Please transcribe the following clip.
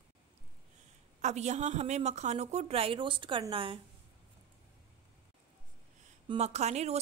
अब यहाँ हमें मखानों को ड्राई रोस्ट करना है। मखाने रोस्ट।